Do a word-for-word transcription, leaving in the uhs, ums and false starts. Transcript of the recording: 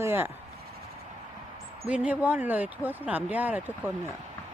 ยอะ บินให้ว่อนเลยทั่วสนามหญ้าเลยทุกคนเนี่ย